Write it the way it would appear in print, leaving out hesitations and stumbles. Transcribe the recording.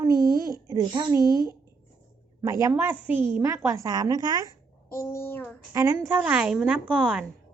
นี้หรือเท่านี้ หมายย้ำว่า 4 มากกว่า 3 นะคะ ไอ้นี่อ่ะ อันนั้นเท่าไหร่มานับก่อน